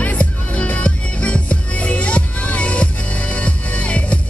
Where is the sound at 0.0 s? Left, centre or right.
Left.